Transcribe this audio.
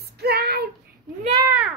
Subscribe now!